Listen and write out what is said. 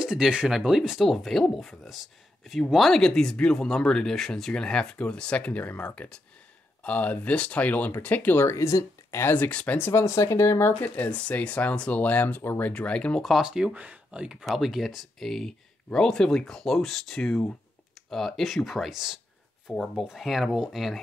This edition, I believe, is still available for this. If you want to get these beautiful numbered editions, you're going to have to go to the secondary market. This title in particular isn't as expensive on the secondary market as, say, Silence of the Lambs or Red Dragon will cost you. You could probably get a relatively close to issue price for both Hannibal and